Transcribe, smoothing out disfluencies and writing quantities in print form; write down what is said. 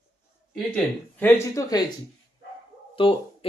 eaten, খেয়েছি তো খেয়েছি। তো।